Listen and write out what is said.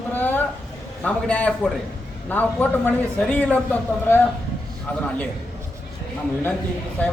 ಅಂದ್ರೆ ನಮಗೆ ನ್ಯಾಯ ಕೊಡ್ರಿ. ನಾವು ಕೊಟ್ಟ ಮನವಿ ಸರಿ ಇಲ್ಲ ಅಂತಂತಂದ್ರೆ ಅದನ್ನ ಅಲ್ಲೇ ನಮ್ಮ ವಿನಂತಿ ಐತಿ ಸಾಹೇಬ್.